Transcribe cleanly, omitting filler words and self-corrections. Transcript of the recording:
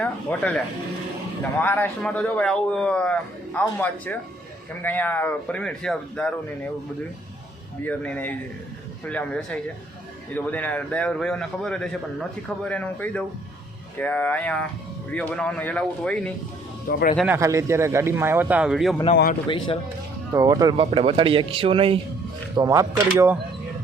હોટલે. એટલે મહારાષ્ટ્રમાં તો જો ભાઈ આવું આમ વાત છે, કેમ કે અહીંયા પરમિટ છે દારૂની ને એવું બધું, બિયરની ને એવી ખુલ્લેઆમ વેચાય છે. એ તો બધાને ડ્રાઈવર ભાઈઓને ખબર જ હશે, પણ નથી ખબર એને હું કહી દઉં કે અહીંયા વિડીયો બનાવવાનો એલાઉટ હોય નહીં. તો આપણે છે ને ખાલી અત્યારે ગાડીમાં આવ્યા હતા વિડીયો બનાવવા હતું પૈસા, તો હોટલ આપણે બતાડી શકીશું નહીં, તો માફ કરજો.